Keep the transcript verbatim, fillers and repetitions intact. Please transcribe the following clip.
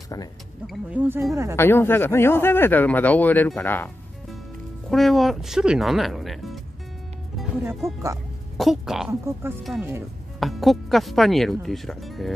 かね。だからもうよんさいぐらいだと。あ、よんさいぐらい。よんさいぐらいだったらまだ覚えれるから。これは種類なんなんやろね。これはコッカ。コッカ？コッカスパニエル。あ、コッカスパニエルっていう種類。へ。